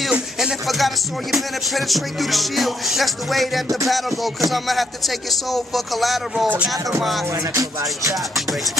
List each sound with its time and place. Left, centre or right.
0.1 s music: centre
7.5 s music: right